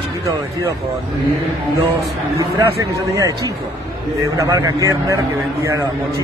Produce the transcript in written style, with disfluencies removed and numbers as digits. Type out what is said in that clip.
Chiquito vestido con los disfraces que yo tenía de chico, de una marca Kerner que vendía las mochilas.